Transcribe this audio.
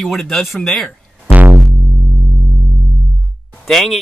What it does from there. Dang it,